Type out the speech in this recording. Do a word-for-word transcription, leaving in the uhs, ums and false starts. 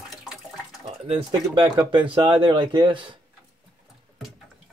Uh, and then stick it back up inside there like this.